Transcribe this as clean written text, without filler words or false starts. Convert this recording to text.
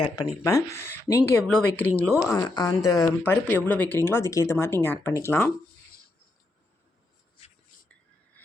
Add பண்ணியிருப்பேன். நீங்கள் எவ்வளோ வைக்கிறீங்களோ, அந்த பருப்பு எவ்வளோ வைக்கிறீங்களோ அதுக்கேற்ற மாதிரி நீங்கள் ஆட் பண்ணிக்கலாம்.